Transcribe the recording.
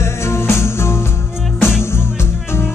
(no speech)